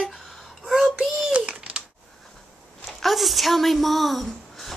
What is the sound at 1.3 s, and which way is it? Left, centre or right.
Typewriter, right.